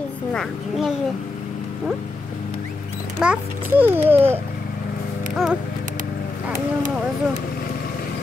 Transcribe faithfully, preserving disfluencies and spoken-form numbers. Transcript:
Не ви. Бабки. Я не можу.